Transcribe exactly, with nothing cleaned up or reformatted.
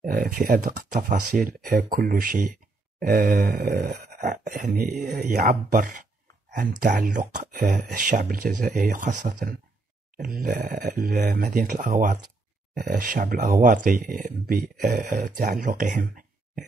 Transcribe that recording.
في أدق التفاصيل، كل شيء يعني يعبر عن تعلق الشعب الجزائري، خاصة مدينة الأغواط، الشعب الأغواطي بتعلقهم.